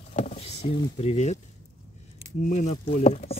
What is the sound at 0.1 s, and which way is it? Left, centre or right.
Vehicle, left.